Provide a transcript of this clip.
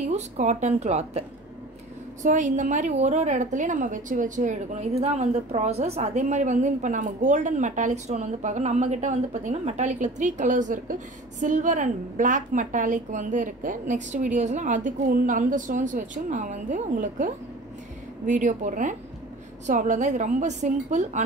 Use cotton cloth. So இந்த மாதிரி ஒரு ஒரு இடத்துலையும் நம்ம வச்சு வச்சு எடுக்கணும். இதுதான் வந்து ப்ராசஸ். அதே மாதிரி வந்து இப்போ நம்ம golden metallic stone வந்து பார்க்கணும். நம்மக்கிட்ட வந்து பார்த்திங்கன்னா மெட்டாலிக்கில் 3 கலர்ஸ் இருக்குது. Silver and black metallic வந்து இருக்குது. நெக்ஸ்ட் வீடியோஸில் அதுக்கு அந்த ஸ்டோன்ஸ் வச்சும் நான் வந்து உங்களுக்கு வீடியோ போடுறேன். ஸோ அவ்வளோதான். இது ரொம்ப சிம்பிள்.